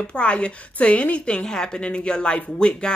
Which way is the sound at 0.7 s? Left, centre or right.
Left.